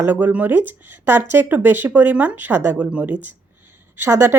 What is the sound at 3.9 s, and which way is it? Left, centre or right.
Speech, right.